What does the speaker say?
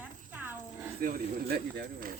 เสื้อมันมันเลอะอยู่แล้วด้วย